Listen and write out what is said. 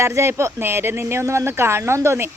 Charge ആയപ്പോൾ നേരെ നിന്നെ ഒന്ന് വന്ന് കാണണമെന്ന് തോന്നി.